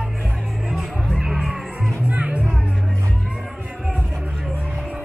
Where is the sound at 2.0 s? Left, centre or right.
Right.